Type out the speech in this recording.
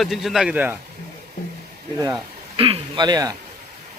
சின்ன சின்னதாக இருக்குது இது வலையா.